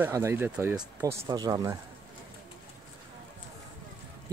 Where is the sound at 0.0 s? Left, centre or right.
Centre.